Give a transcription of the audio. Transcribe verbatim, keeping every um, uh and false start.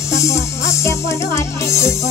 ตะกอดหอมแก้มบนอ่อนให้สุด